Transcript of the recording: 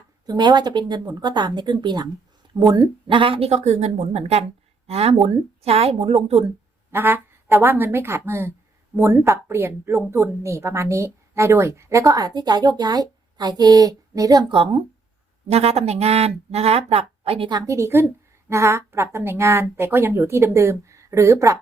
ถึงแม้ว่าจะเป็นเงินหมุนก็ตามในครึ่งปีหลัง หมุนนะคะ นี่ก็คือเงินหมุนเหมือนกันนะหมุนใช้หมุนลงทุนนะคะ แต่ว่าเงินไม่ขาดมือ หมุนปรับเปลี่ยนลงทุนนี่ประมาณนี้ได้ด้วย และก็อาจที่จะโยกย้ายถ่ายเทในเรื่องของ นะคะตำแหน่งงานนะคะ ปรับไปในทางที่ดีขึ้นนะคะ ปรับตำแหน่งงานแต่ก็ยังอยู่ที่เดิมๆหรือปรับ